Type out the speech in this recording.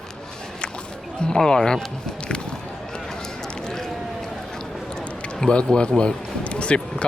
อร่อยครับ Work work work 10